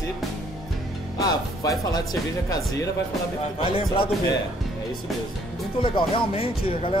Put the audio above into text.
Ah, vai falar de cerveja caseira, vai falar Beco do Vai lembrar do Beco. É isso mesmo. Muito legal. Realmente, a galera.